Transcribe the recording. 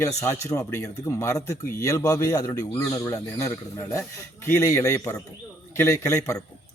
கீழே சாய்ச்சிரும் அப்படிங்கிறதுக்கு மரத்துக்கு இயல்பாகவே அதனுடைய உள்ளுணர்வில் அந்த எண்ணம் இருக்கிறதுனால கீழே இலையை பரப்பும், கிளை பரப்பும்.